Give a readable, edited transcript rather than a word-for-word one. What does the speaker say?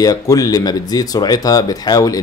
كل ما بتزيد سرعتها بتحاول.